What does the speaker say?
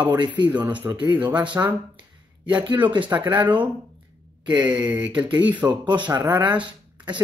Favorecido a nuestro querido Barça. Y aquí lo que está claro, que el que hizo cosas raras es